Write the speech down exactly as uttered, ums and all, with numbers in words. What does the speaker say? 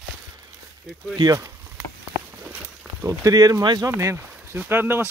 Que foi? Aqui, ó. Tô trieiro mais ou menos. Se o cara não der umas